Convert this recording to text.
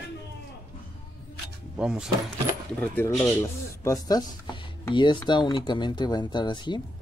Vamos a retirarla de las pastas y esta únicamente va a entrar así.